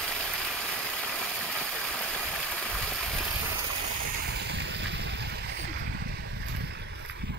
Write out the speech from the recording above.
(no speech)